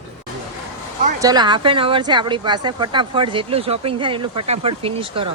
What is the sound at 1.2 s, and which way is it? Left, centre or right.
Speech, centre.